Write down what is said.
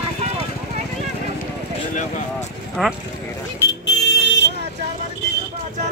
हाँ।